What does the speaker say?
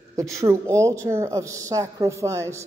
The true altar of sacrifice.